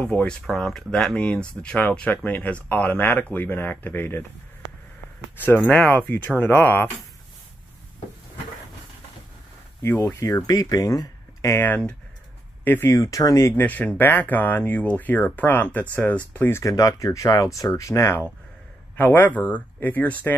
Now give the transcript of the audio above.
Voice prompt. That means the ChildCheckMate has automatically been activated. So now if you turn it off, you will hear beeping, and if you turn the ignition back on, you will hear a prompt that says, please conduct your child search now. However, if you're standing